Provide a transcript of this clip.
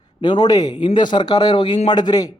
ನೀವು ನೋಡಿ, ಹಿಂದೆ ಸರ್ಕಾರ ಇರುವಾಗ ಹಿಂಗೆ ಮಾಡಿದ್ರಿ.